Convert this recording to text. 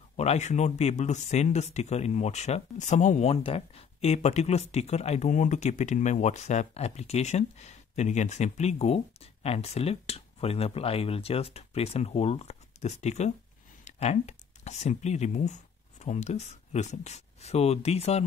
or I should not be able to send the sticker in WhatsApp, somehow want that a particular sticker, I don't want to keep it in my WhatsApp application, then you can simply go and select. For example, I will just press and hold the sticker and simply remove from this recents. So these are